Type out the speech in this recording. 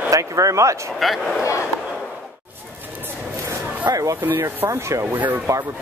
Thank you very much. Okay. All right, welcome to the New York Farm Show. We're here with Barbara